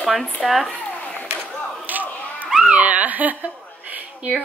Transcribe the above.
Fun stuff. Yeah. You're